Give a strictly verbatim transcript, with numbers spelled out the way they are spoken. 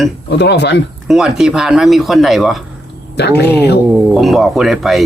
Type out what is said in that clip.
เอาต้องรอฝัน งวดที่ผ่านมามีคนใดบ่ จักแล้ว ผมบอกผู้ใดไป